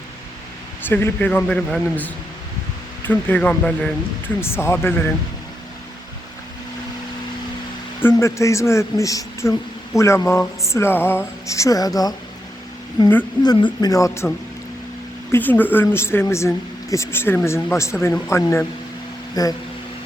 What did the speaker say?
Sevgili Peygamber Efendimiz, tüm peygamberlerin, tüm sahabelerin, ümmete hizmet etmiş tüm ulema, sulaha, şüheda, mümin ve müminatın, bir cümle ölmüşlerimizin, geçmişlerimizin, başta benim annem ve